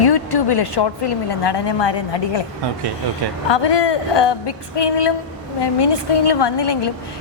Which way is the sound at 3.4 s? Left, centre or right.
Left.